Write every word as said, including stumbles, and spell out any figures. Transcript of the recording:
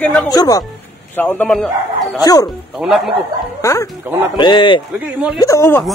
Sure ba? Saon taman nga. Sure. Kahunat mo ko. Ha? Kahunat mo. Eh. Lagi imo. Bitaw ba?